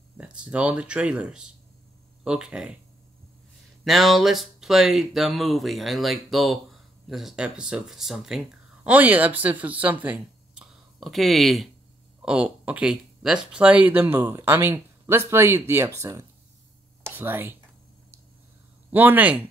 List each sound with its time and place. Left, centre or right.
0.2 s speech: centre
3.8 s speech: centre
8.8 s speech: right
10.1 s a sound: centre
11.0 s speech: centre
12.2 s speech: centre; by 16.3 s right
17.0 s speech: right
18.9 s speech: right